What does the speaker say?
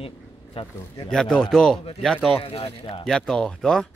Jatuh. Jatuh tuh, jatuh. Jatuh tuh.